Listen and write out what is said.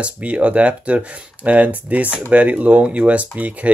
USB adapter and this very long USB cable.